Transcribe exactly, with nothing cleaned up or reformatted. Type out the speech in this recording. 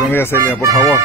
Amiga Celia, por favor.